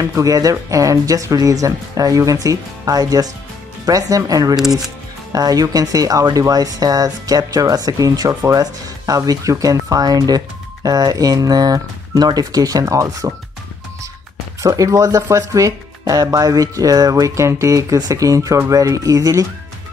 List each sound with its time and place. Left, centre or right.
0.0 s speech: right
4.6 s speech: centre
5.3 s speech: right
14.6 s speech: right